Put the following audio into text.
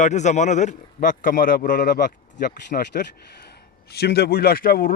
İlacın zamanıdır. Bak kamera buralara bak, yakışlaştır. Şimdi bu ilaçlar vurulur.